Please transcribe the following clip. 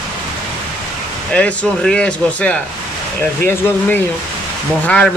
Es un riesgo, o sea, el riesgo es mío, mojarme.